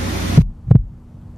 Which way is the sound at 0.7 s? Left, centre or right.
Centre.